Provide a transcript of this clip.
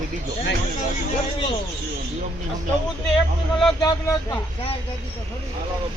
14 ને 21 અલગ દાખલા.